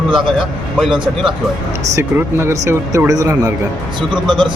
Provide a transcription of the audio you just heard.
जागा ह्या महिलांसाठी राखीव आहेत. स्वीकृत नगरसेवक तेवढेच राहणार का? स्वीकृत नगर.